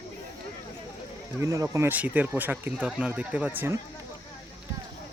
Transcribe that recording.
বিভিন্ন রকমের শীতের পোশাক কিন্তু আপনারা দেখতে পাচ্ছেন।